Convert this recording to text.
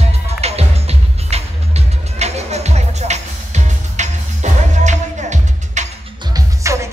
My 40. Ain't even play with y'all. Bring it all the way down. So they